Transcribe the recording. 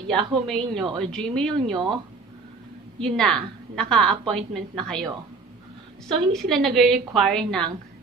Yahoo Mail nyo o Gmail nyo, yun na, naka-appointment na kayo. So, hindi sila nagre-require ng